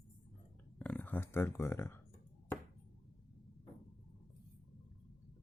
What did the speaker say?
Yəni xəttlər qoyaraq.